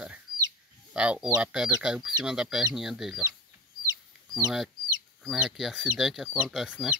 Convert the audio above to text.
Cara. Ou a pedra caiu por cima da perninha dele, ó. Como é que acidente acontece, né?